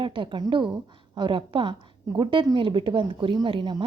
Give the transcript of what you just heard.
ಕಂಡು ಅವರಪ್ಪ ಗುಡ್ಡದ ಮೇಲೆ ಬಿಟ್ಟು ಬಂದ ಕುರಿಮರಿನ.